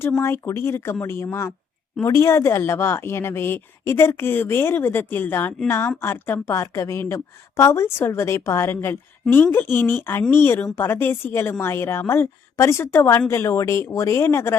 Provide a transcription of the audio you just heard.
என்றுமாய் குடியிருக்க முடியுமா? முடியாது அல்லவா? எனவே இதற்கு வேறு விதத்தில்தான் நாம் அர்த்தம் பார்க்க வேண்டும். பவுல் சொல்வதை பாருங்கள். நீங்கள் இனி அந்நியரும் பரதேசிகளுமாயிராமல் பரிசுத்தவான்களோடே ஒரே நகர